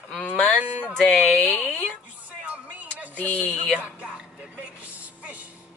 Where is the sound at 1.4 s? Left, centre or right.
Left.